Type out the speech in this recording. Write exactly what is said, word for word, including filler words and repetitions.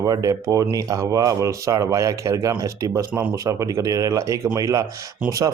ડેપોની આહવા વલસાડ વાયા Khergam ST બસમાં મુસાફરી કરી રહેલા એક મહિલા મુસાફર.